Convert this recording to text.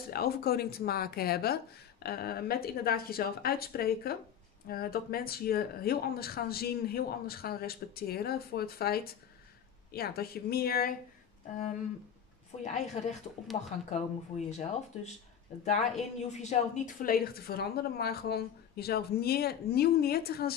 De elfenkoning te maken hebben. Met inderdaad jezelf uitspreken. Dat mensen je heel anders gaan zien, heel anders gaan respecteren voor het feit, ja, dat je meer voor je eigen rechten op mag gaan komen voor jezelf. Dus daarin, je hoeft jezelf niet volledig te veranderen, maar gewoon jezelf nieuw neer te gaan.